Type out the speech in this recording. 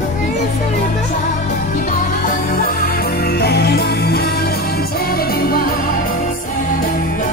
You better watch out, you better not cry, better not pout, I'm telling you why. Santa.